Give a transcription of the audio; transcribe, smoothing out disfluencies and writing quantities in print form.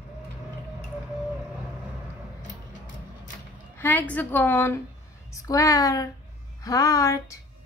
Hexagon, square, heart.